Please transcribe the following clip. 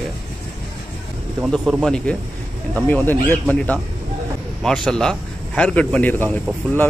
இது வந்து குர்பானிக்கு என் தம்பி வந்து நியத் பண்ணிட்டான். மார்ஷல்லாக ஹேர் கட் பண்ணியிருக்காங்க. இப்போ ஃபுல்லாகவே.